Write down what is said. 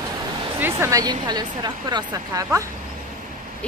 Visszamegyünk először akkor Oszakába.